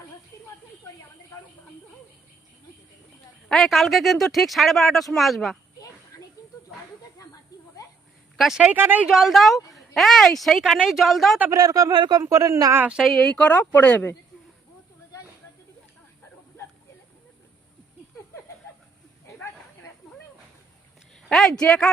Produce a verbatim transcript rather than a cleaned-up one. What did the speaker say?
এই কালকে কিন্তু ঠিক সাড়ে বারোটার সময় আসবা। কা- সেই কানেই জল দাও, এই সেই কানেই জল দাও, তারপরে এরকম এরকম করে না সেই এই করো, পড়ে যাবে। এই যে।